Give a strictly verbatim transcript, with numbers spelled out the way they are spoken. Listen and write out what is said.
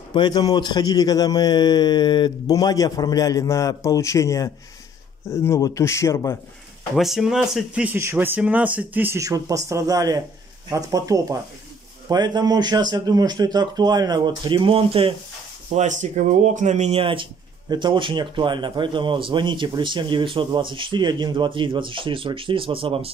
Поэтому вот ходили, когда мы бумаги оформляли на получение, ну вот, ущерба. восемнадцать тысяч, восемнадцать тысяч вот пострадали от потопа. Поэтому сейчас я думаю, что это актуально. Вот ремонты, пластиковые окна менять. Это очень актуально. Поэтому звоните плюс семь девятьсот двадцать четыре сто двадцать три двадцать четыре сорок четыре с WhatsApp.